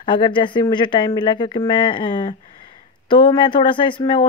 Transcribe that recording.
अगर जैसे मुझे टाइम मिला, क्योंकि मैं थोड़ा सा इसमें और।